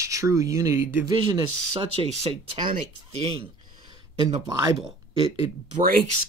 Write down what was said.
True unity. Division is such a satanic thing in the Bible. It breaks